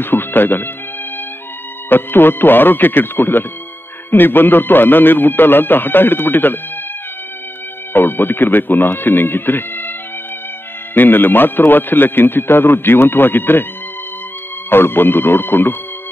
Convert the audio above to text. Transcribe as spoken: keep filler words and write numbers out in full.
ಸುರಿಸ್ತಾ ಇದ್ದಾಳೆ. ಹತ್ತು ಹತ್ತು ಆರೋಗ್ಯ ಕೆಡಿಸ್ಕೊಂಡಿದ್ದಾಳೆ. ನೀ ಬಂದೊರ್ತು ಅನ್ನ ನೀರು ಮುಟ್ಟಲ್ಲ ಅಂತ ಹಠ ಹಿಡಿದು ಬಿಟ್ಟಿದ್ದಾಳೆ. ಅವಳು ಬದುಕಿರ್ಬೇಕು ಅನ್ನೋ ಆಸೆ ನಿಂಗಿದ್ರೆ, ನಿನ್ನಲ್ಲಿ ಮಾತ್ರ ವಾತ್ಸಲ್ಯ ಕಿಂಚಿತ್ತಾದ್ರೂ ಜೀವಂತವಾಗಿದ್ರೆ ಅವಳು ಬಂದು ನೋಡ್ಕೊಂಡು.